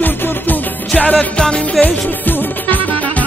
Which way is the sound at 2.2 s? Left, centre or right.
Left.